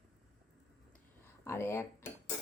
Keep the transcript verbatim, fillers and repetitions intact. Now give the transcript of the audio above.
আর এক।